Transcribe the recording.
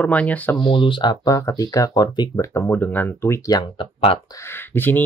Performanya semulus apa ketika config bertemu dengan tweak yang tepat. Di sini